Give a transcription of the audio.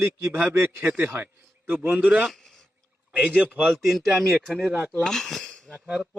কিভাবে খেতে হয়। তো বন্ধুরা, এই যে ফল তিনটা আমি এখানে রাখলাম, রাখার পর।